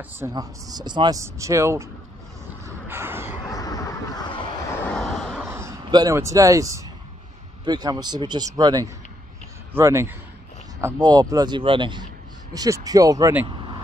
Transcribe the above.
It's nice, chilled. But anyway, today's boot camp was to be just running, running, and more bloody running. It's just pure running.